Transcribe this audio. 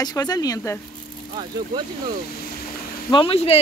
Coisa linda. Ó, jogou de novo. Vamos ver.